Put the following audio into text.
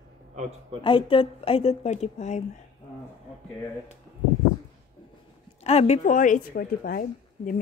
Out of budget. I thought 45. Okay. Ah, before it's 45. The